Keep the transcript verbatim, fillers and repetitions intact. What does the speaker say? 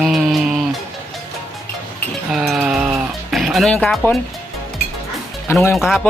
Uh, ano yung kahapon? Ano nga yung kahapon?